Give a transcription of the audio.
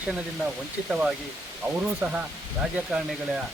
ಶಿಕ್ಷಣದಿಂದ ವಂಚಿತವಾಗಿ ಅವರೂ ಸಹ ರಾಜಕಾರಣಿಗಳ.